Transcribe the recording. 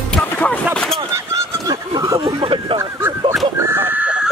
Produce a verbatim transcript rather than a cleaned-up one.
Stop the car, stop the car! Oh my god. Oh my god.